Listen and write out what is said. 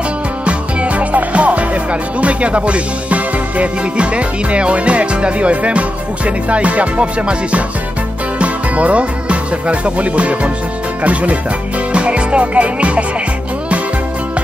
Και στο σταθμό. Ευχαριστούμε και ανταποδίδουμε. Και θυμηθείτε, είναι ο 962 FM που ξενυχτάει και απόψε μαζί σας. Μωρό, σε ευχαριστώ πολύ που τηλεφώνησες. Καλή σου νύχτα. Ευχαριστώ. Καληνύχτα σας.